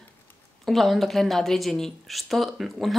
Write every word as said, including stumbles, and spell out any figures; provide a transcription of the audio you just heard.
Uglavnom, dakle, nadređeni što